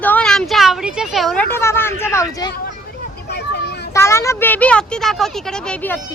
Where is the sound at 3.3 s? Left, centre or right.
Left.